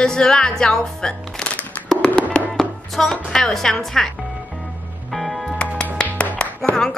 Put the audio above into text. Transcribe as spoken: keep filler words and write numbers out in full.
这是辣椒粉、葱，还有香菜。我好像。